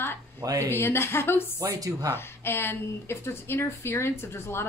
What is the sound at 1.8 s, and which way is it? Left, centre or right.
Speech, right.